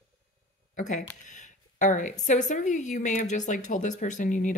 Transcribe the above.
Okay. All right. So some of you, you may have just like told this person you need